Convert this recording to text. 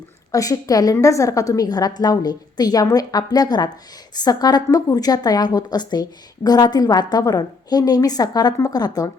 असे कॅलेंडर जर का तुम्ही घरात लावले तर यामुळे आपल्या घरात सकारात्मक ऊर्जा तयार होत असते. घरातील वातावरण हे नेहमी सकारात्मक राहतं.